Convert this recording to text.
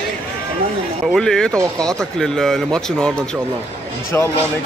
قول لي إيه توقعاتك لماتش النهارده ان شاء الله؟ ان شاء الله.